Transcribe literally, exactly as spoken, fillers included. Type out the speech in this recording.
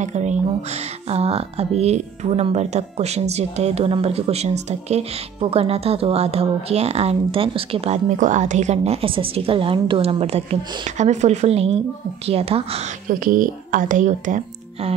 कर रही हूँ। अभी टू नंबर तक क्वेश्चंस जो थे, दो नंबर के क्वेश्चंस तक के वो करना था, तो आधा वो किया। एंड then उसके बाद मेरे को आधा ही करना है S S T का लर्न दो नंबर तक के। हमें फुल फुल नहीं किया था क्योंकि आधा ही होता है।